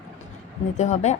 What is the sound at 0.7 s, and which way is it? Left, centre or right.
Speech, left.